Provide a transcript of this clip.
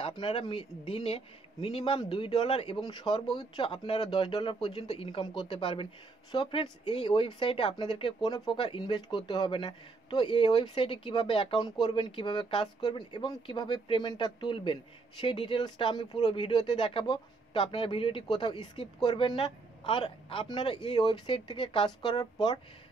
আপনারা দিনে মিনিমাম $2 এবং সর্বোচ্চ আপনারা $10 পর্যন্ত ইনকাম করতে পারবেন। সো ফ্রেন্ডস, এই ওয়েবসাইটে আপনাদেরকে কোনো প্রকার ইনভেস্ট করতে হবে না। তো এই ওয়েবসাইটে কিভাবে অ্যাকাউন্ট করবেন, কিভাবে কাজ করবেন এবং কিভাবে পেমেন্টটা তুলবেন সেই ডিটেলসটা আমি পুরো ভিডিওতে দেখাবো। তো আপনারা ভিডিওটি কোথাও স্কিপ করবেন না। আর আপনারা এই ওয়েবসাইট থেকে কাজ করার পর